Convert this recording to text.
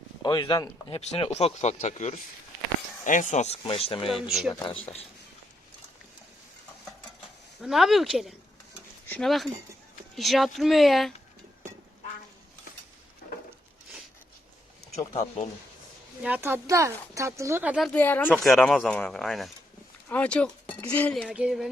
O yüzden hepsini ufak ufak takıyoruz. En son sıkma işlemini yapacağız arkadaşlar. Lan ne yapıyor bu kedi? Şuna bakın. Hiç rahat durmuyor ya. Çok tatlı oğlum. Ya tatlı da tatlılığı kadar da yaramaz. Çok yaramaz ama aynen. Ama çok güzel ya. Kedi ben.